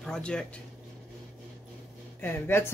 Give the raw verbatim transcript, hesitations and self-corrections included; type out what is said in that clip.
Project. And that's